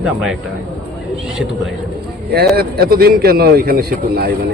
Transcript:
আমরা একটা সেতু পেয়ে যাব। এতদিন কেন এখানে সেতু নাই? মানে।